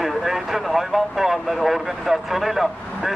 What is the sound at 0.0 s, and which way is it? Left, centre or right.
Vehicle, centre.